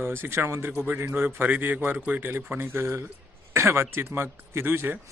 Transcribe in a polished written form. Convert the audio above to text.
શિક્ષણ મંત્રી કુબેર ડિંડોરે ફરીથી એકવાર કોઈ ટેલિફોનિક વાતચીતમાં કીધું છે.